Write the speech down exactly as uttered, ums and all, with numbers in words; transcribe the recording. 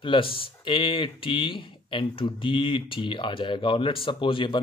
plus A T into d T आ जाएगा। और let suppose ये बन।